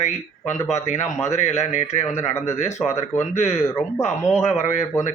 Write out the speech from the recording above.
வந்து பார்த்தீங்கன்னா மதுரையில் நேற்றே வந்து நடந்தது. ஸோ அதற்கு வந்து ரொம்ப அமோக வரவேற்பு வந்து.